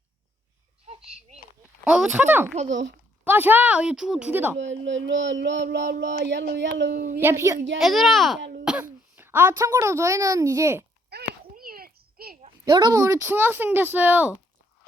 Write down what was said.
차 지네 이거. 어, 이거 찾아. 찾아. 빠샤! 얘 두 개다. 일로 일로 일로 일로 일로 일로 얄로 얄로. 야, 얘들아. 아, 참고로 저희는 이제 아니 공이 왜 두 개냐? 여러분, 우리 중학생 됐어요.